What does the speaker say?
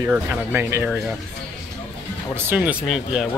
Kind of main area. I would assume this means, yeah, we're